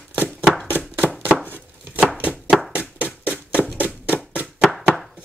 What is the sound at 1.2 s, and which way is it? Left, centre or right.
Chopping, right.